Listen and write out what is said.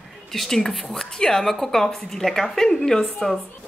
Die Stinkefrucht hier. Mal gucken, ob sie die lecker finden, Justus.